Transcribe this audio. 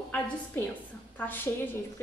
A despensa tá cheia, gente, porque